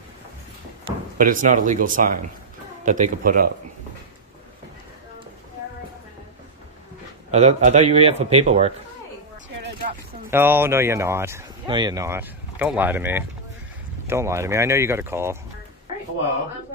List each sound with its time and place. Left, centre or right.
1.1 s speech: right
7.2 s speech: right
10.3 s speech: centre